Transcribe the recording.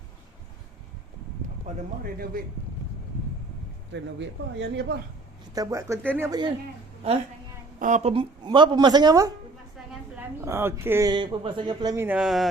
Apa nama renovate? Renovate apa? Yang ni apa? Kita buat konten ni apa ni? Ha? Ah, pemasangan apa? Pemasangan pelamin. Okey, pemasangan pelamin. Ah.